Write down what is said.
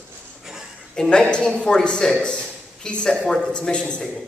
In 1946, Peace set forth its mission statement.